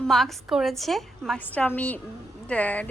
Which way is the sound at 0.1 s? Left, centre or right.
Centre.